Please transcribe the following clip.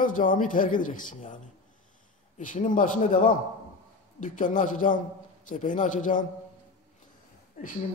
Camiyi terk edeceksin yani. İşinin başına devam. Dükkanını açacaksın, kepeğini açacaksın. İşinin